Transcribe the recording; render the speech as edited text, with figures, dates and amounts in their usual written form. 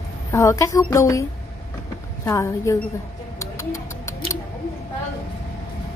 Rồi cắt hút đuôi. Trời ơi, dư rồi.